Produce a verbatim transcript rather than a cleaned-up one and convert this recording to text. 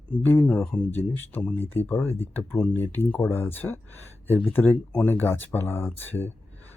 বিভিন্ন রকমের জিনিস তোমরা নিতেই পারো। এদিকটা পুরো নেটিং করা আছে, এর ভিতরে অনেক গাছপালা আছে।